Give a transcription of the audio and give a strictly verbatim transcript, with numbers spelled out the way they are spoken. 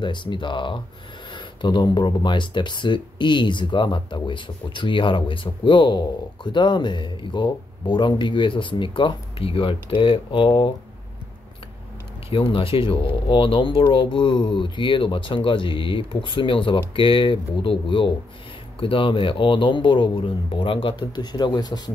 했습니다. The number of my steps is가 맞다고 했었고 주의하라고 했었고요. 그 다음에 이거 뭐랑 비교했었습니까? 비교할 때 어 기억나시죠? A number of 뒤에도 마찬가지 복수명사밖에 못 오고요. 그 다음에 a number of는 뭐랑 같은 뜻이라고 했었습니까?